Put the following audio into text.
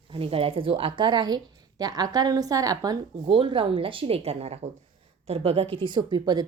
आणि गळ्याचा जो आकार आहे त्या आकारानुसार आपण गोल राऊंडला शिलाई करणार आहोत. तर बघा किती सोपी पद्धत.